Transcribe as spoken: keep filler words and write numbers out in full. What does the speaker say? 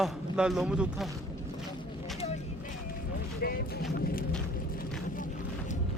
날 너무 좋다.